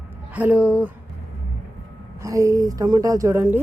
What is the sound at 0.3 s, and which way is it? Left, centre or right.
Speech, centre.